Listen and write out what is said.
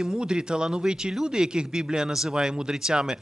Мудрі, талановиті люди, яких Біблія називає мудрецями.